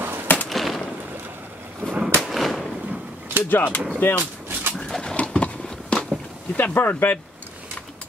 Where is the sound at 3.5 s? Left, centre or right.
Left.